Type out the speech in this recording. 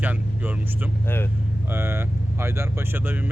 Görmüştüm. Evet. Haydarpaşa'da bir